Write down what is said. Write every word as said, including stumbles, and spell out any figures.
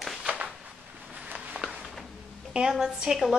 And let's take a look.